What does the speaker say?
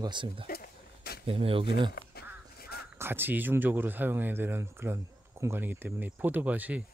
것 같습니다. 왜냐면 여기는 같이 이중적으로 사용해야 되는 그런 공간이기 때문에 포도밭이.